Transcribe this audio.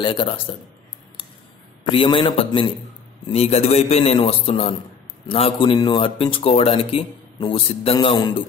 లేఖ రాస్తాడు. ప్రియమైన పద్మిని, నీ గదివైపే నేను వస్తున్నాను. నాకు నిన్ను అర్పించుకోవడానికి నువ్వు సిద్ధంగా ఉండు.